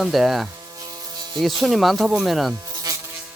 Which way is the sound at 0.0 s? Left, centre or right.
Centre.